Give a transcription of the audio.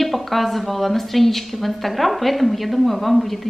Показывала на страничке в Инстаграм, поэтому я думаю, вам будет